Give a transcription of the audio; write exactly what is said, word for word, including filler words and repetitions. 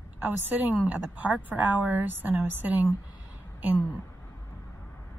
I was sitting at the park for hours, and I was sitting in